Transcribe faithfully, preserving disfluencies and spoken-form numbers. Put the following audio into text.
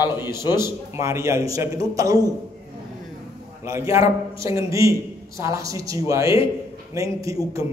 Kalau Yesus, Maria, Yosef itu telu. Lagi arep sing ngendi? Salah siji wae ning diugem.